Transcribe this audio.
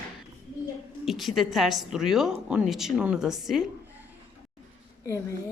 2 de ters duruyor. Onun için onu da sil. Evet.